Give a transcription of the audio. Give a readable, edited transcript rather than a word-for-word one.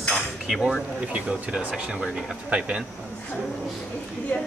Soft keyboard, if you go to the section where you have to type in.